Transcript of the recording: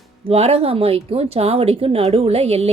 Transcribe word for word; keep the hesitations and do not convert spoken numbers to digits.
துவாரகாமாய்க்கும் சாவடிக்கும் நடுவில் எல்லை.